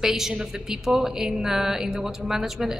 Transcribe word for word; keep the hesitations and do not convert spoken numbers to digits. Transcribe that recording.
Of the people in, uh, in the water management.